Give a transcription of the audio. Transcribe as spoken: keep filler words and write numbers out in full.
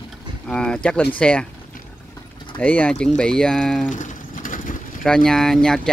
À, chắc lên xe để à, chuẩn bị à, ra nha Nha Trang.